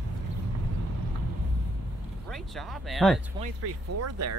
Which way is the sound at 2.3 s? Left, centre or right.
Centre.